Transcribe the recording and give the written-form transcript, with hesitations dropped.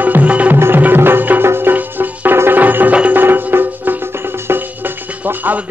तो अब।